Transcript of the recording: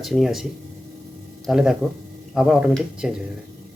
নিয়ে আসি, তাহলে দেখো আবার অটোমেটিক চেঞ্জ হয়ে যাবে।